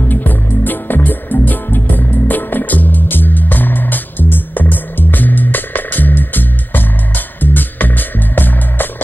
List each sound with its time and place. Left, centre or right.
0.0 s music: left